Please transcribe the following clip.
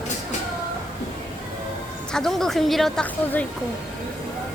자전거 금지라고 딱 써져 있고.